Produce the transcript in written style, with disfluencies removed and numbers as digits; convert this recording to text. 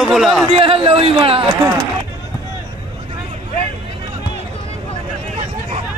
দিয়ে ফেললো ওই।